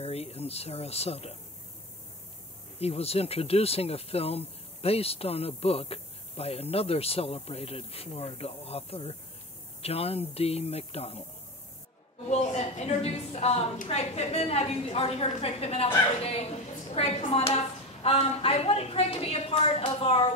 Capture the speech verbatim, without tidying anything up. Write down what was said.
In Sarasota. He was introducing a film based on a book by another celebrated Florida author, John D. MacDonald. We'll introduce um, Craig Pittman. Have you already heard of Craig Pittman out there today? Craig, come on up. Um, I wanted Craig to be a part of our